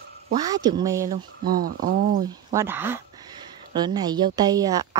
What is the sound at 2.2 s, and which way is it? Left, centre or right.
Speech, centre.